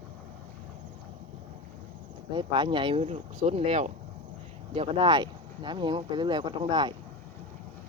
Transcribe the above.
ได้ปลาใหญ่ไม่ซุนแล้ว เดี๋ยวก็ได้ น้ำแห้งลงไปเรื่อยๆก็ต้องได้